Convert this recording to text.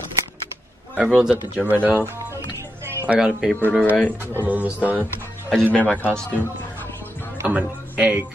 Everyone's at the gym right now. I got a paper to write. I'm almost done. I just made my costume. I'm an egg.